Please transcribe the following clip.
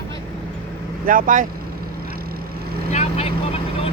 ยาวไป ยาวไปกลัวมันไปโดน